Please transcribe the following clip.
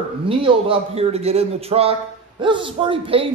Kneeled up here to get in the truck. This is pretty painful.